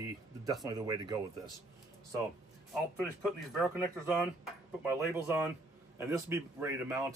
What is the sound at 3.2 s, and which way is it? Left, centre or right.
Speech, centre.